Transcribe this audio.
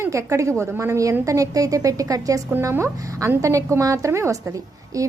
ఇంకెక్కడికి పోదు. మనం ఎంత నెక్ అయితే పెట్టి కట్ చేసుకున్నామో అంత నెక్ మాత్రమే వస్తుంది. ఈ